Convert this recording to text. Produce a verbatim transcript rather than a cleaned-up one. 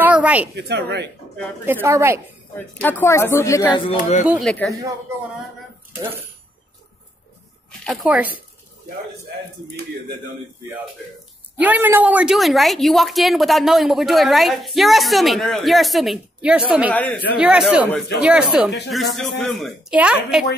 Our right. It's all right. It's our right. Of course, bootlicker. Bootlicker. You have a good one, all right, man? Yep. Of course. Y'all are just adding to media that don't need to be out there. You don't even know what we're doing, right? You walked in without knowing what we're doing, right? I, I You're assuming. You're assuming. You're assuming. No, no, I didn't assume. You're assuming. You're assuming. You're still filming. Yeah? It,